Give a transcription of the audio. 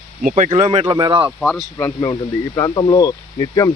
30 కిలోమీటర్ల మేర ఫారెస్ట్ ప్రాంతమే ఉంటుంది. ఈ ప్రాంతంలో నిత్యం